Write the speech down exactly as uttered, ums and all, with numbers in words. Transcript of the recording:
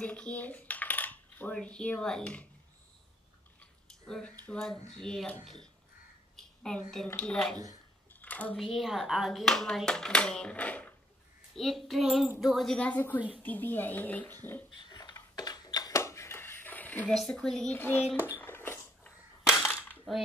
देखिए, और ये वाली, और उसके बाद ये आ गई बेन टेन की गाड़ी। अब ये आगे हमारी ट्रेन। ये ट्रेन दो जगह से खुलती भी है, ये देखिए इधर से खुल गई ट्रेन। और।